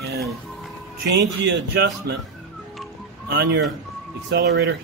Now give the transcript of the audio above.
And change the adjustment on your Xcelerator